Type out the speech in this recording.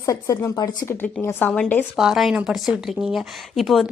சச்சரிதம் படிச்சுக்கிட்டு இருக்கீங்க, 7 டேஸ் பாராயணம் படிச்சுக்கிட்டு இருக்கீங்க. இப்போ வந்து.